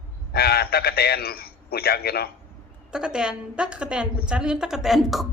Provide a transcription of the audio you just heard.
ตั๊กแตน ฮู้จักอยู่เนาะ ตั๊กแตน ตั๊กแตนจัดหรือตั๊กแตน